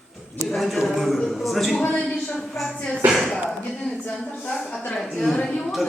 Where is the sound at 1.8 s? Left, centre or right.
Left.